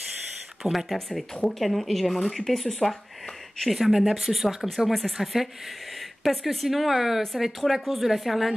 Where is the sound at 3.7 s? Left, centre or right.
Centre.